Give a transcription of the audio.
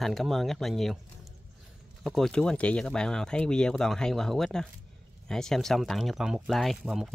Thành cảm ơn rất là nhiều. Có cô chú anh chị và các bạn nào thấy video của Toàn hay và hữu ích đó, hãy xem xong tặng cho Toàn một like và một.